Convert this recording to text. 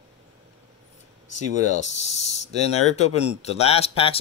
See what else. Then I ripped open the last packs.